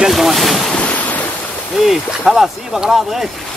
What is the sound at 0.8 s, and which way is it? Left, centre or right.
Waves, left.